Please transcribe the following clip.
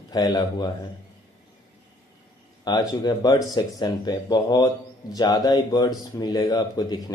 फैला हुआ है। आ चुके हैं बर्ड सेक्शन पे, बहुत ज़्यादा ही बर्ड्स मिलेगा आपको दिखने।